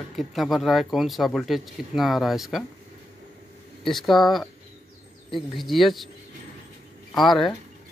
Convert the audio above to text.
कितना बन रहा है, कौन सा वोल्टेज कितना आ रहा है इसका। एक VGH R है।